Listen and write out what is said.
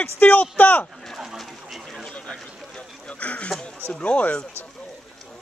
68! Ser bra ut.